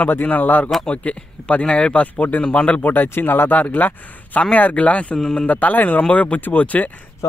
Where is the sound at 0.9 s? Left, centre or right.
Left.